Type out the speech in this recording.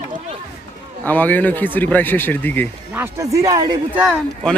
আমাকে এখানে খিচুড়ি প্রায় শেষের দিকে। লাস্টে জিরা এডি বুঝছেন।